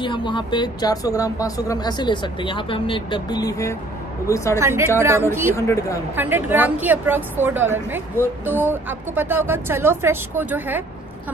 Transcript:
हम वहाँ पे 400 ग्राम 500 ग्राम ऐसे ले सकते हैं। यहाँ पे हमने एक डब्बी ली है, वो भी 3.5-4 डॉलर की, 100 ग्राम। 100 ग्राम की अप्रॉक्स $4 में। तो आपको पता होगा चलो फ्रेश को जो है।